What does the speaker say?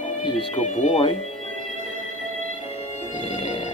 He's a good boy. Yeah.